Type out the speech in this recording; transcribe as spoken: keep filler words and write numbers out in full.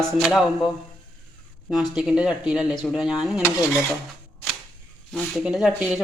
ഗ്യാസുമ്മലാവുമ്പോൾ non സ്റ്റിക്കിന്റെ ചട്ടിയിലല്ലേ ചുടുക. ഞാനിങ്ങനെ ചുടും കേട്ടോ, നോൺ സ്റ്റിക്കിന്റെ ചട്ടിയിൽ.